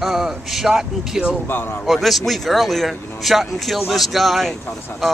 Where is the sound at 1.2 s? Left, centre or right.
Left.